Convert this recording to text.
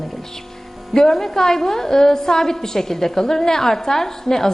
Gelir. Görme kaybı sabit bir şekilde kalır. Ne artar ne azalır.